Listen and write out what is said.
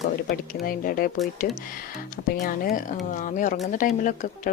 അവർ പഠിക്കുന്നതിന്റെ ഇടയിൽ പോയിട്ട്. അപ്പോൾ ഞാൻ ആമി ഉറങ്ങുന്ന ടൈമിലൊക്കെ കുട്ടികളെ.